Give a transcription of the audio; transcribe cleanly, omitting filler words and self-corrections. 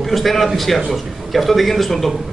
οποίος θα είναι αναπτυξιακός. Και αυτό δεν γίνεται στον τόπο.